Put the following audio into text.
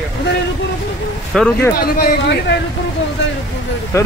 उधर ही रुको रुको रुको। सर रुकिए। अली भाई, एक मिनट। रुको रुको, उधर ही रुको, उधर ही रुको। सर।